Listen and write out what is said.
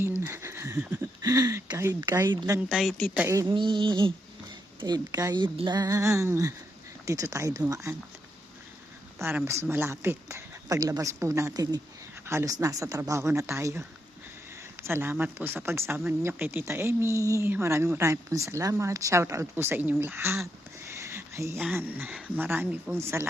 Kahid-kahid lang tayo, Tita Emmy. Kahid-kahid lang. Dito tayo dumaan para mas malapit. Paglabas po natin, eh, halos nasa trabaho na tayo. Salamat po sa pagsama ninyo kay Tita Emmy. Maraming maraming pong salamat. Shout out po sa inyong lahat. Ayan. Marami pong salamat.